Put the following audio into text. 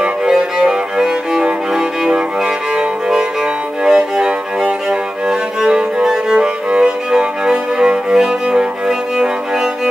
(no speech)